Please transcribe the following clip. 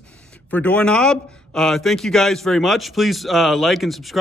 For Doorknob, thank you guys very much. Please like and subscribe.